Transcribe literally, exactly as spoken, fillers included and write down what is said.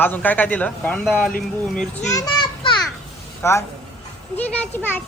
अजून काय काय दिलं? कांदा, लिंबू, मिरची. काय? जिराची भाजी.